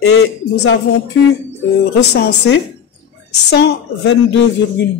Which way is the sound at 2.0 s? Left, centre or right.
Left.